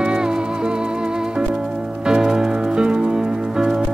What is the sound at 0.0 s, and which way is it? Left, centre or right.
Music, centre.